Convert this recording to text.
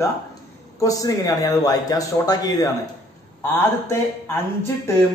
Question ഇങ്ങനെയാണ്, ഞാനത് വായിക്കാം, ഷോർട്ടാക്കി എഴുതിയാണ്. ആദ്യത്തെ 5 ടേം.